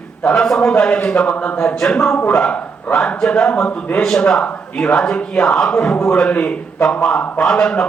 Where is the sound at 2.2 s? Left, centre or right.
Left.